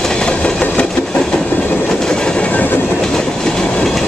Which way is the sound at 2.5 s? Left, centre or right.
Left.